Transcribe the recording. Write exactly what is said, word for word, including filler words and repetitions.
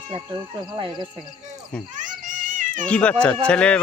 স্ল্যাবটার উপরে ফেলাই গেছে। হুম। কি বাচ্চা, ছেলে?